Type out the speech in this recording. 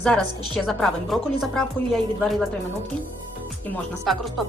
Зараз ще заправимо брокколі заправкою, я її відварила 3 минутки. І можна так.